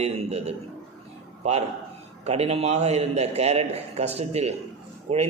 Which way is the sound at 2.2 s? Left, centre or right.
Right.